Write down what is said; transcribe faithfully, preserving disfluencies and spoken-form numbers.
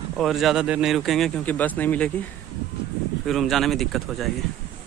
और ज़्यादा देर नहीं रुकेंगे क्योंकि बस नहीं मिलेगी, फिर रूम जाने में दिक्कत हो जाएगी।